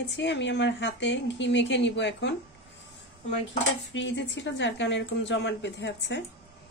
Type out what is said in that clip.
আমি আমার হাতে ঘি মেখে নিব এখন। আমার ঘিটা ফ্রিজে ছিল, যার কারণে এরকম জমাট বেঁধে আছে।